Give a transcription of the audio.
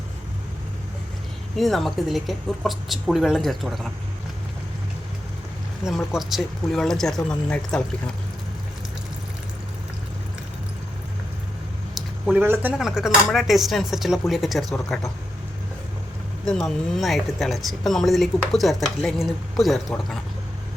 ഇനി നമുക്കിതിലേക്ക് ഒരു കുറച്ച് പുളിവെള്ളം ചേർത്ത് കൊടുക്കണം. നമ്മൾ കുറച്ച് പുളിവെള്ളം ചേർത്ത് നന്നായിട്ട് തിളപ്പിക്കണം. പുളിവെള്ളത്തിന്റെ കണക്കൊക്കെ നമ്മുടെ ടേസ്റ്റിനനുസരിച്ചുള്ള പുളിയൊക്കെ ചേർത്ത് കൊടുക്കാം കേട്ടോ. ഇത് നന്നായിട്ട് തിളച്ച് ഇപ്പം നമ്മളിതിലേക്ക് ഉപ്പ് ചേർത്തിട്ടില്ല, ഇനി ഉപ്പ് ചേർത്ത് കൊടുക്കണം.